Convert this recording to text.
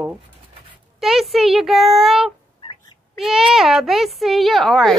They see you, girl. Yeah, they see you. All right.